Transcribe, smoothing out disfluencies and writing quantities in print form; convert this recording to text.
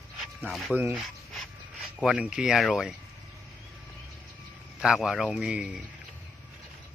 น้ำผึ้ง ขวดหนึ่งที่อร่อย ถ้าว่าเรามี